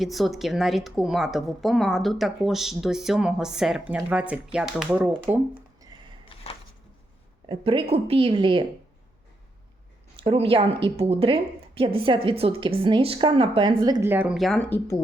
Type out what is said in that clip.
На рідку матову помаду також до 7 серпня 2025 року. При купівлі рум'ян і пудри 50% знижка на пензлик для рум'ян і пудри.